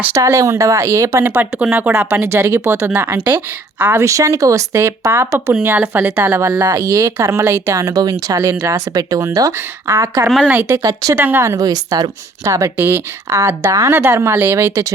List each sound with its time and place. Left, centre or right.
0.1 s speech: right
1.6 s speech: centre
2.2 s a woman's voice: right
4.0 s speech: right
5.5 s a woman's voice: right
6.7 s a woman's voice: right
10.4 s a woman's voice: right
10.7 s speech: right
11.2 s a woman's voice: right
11.4 s a woman's voice: right
12.7 s speech: right